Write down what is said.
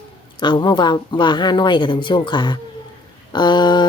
เอามาว่าฮานอยค่ะท่านผู้ชมค่ะ